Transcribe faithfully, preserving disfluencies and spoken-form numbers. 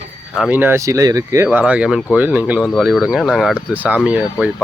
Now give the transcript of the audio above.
அவினாசியில் இருக்குது வராகியம்மன் கோயில். நீங்களும் வந்து வழிவிடுங்க. நாங்கள் அடுத்து சாமியை போய்.